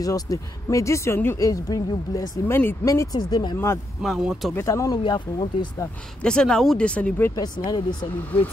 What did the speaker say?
Jesus' name. May this your new age bring you blessing. Many, many things dey my mouth, man want talk, but I don't know where I for want to start. They say now who they celebrate person, how they celebrate.